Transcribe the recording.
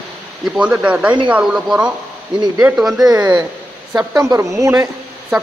இப்போ வந்து dining hall உள்ளே போகிறோம். இன்றைக்கி டேட்டு வந்து செப்டம்பர் 3.